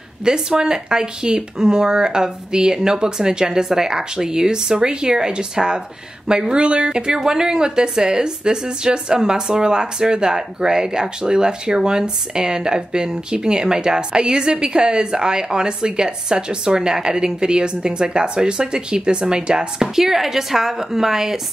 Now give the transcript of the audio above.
This one, I keep more of the notebooks and agendas that I actually use. So right here, I just have my ruler. If you're wondering what this is, this is just a muscle relaxer that Greg actually left here once, and I've been keeping it in my desk. I use it because I honestly get such a sore neck editing videos and things like that, so I just like to keep this in my desk. Here I just have my